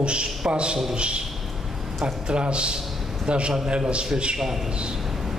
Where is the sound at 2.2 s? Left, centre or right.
Right.